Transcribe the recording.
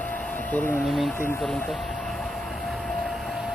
Ito rin, maintain ko rin to.